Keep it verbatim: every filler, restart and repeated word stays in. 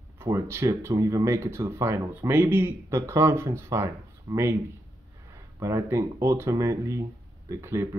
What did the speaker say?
for a chip to even make it to the finals. Maybe the conference finals, maybe. But I think ultimately the Clippers.